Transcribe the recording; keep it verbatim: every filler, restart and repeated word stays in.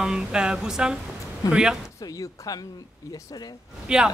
Uh, Busan, Korea. So you come yesterday? Yeah.